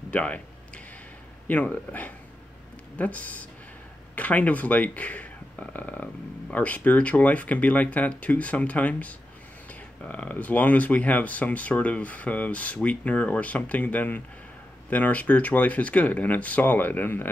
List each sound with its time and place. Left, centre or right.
0.1 s speech: centre
1.5 s speech: centre